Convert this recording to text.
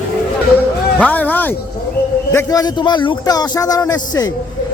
ভাই ভাই দেখতে পাচ্ছি তোমার লুকটা অসাধারণ এসছে।